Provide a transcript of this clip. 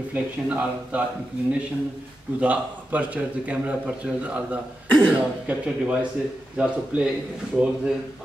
Reflection or the inclination to the aperture, the camera apertures or the capture devices, they also play roles.